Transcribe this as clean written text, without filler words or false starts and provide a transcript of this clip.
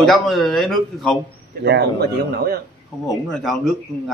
Cháu lấy nước không? Dạ. Không ủng mà chịu không nổi á. Không có ủng là sao nước.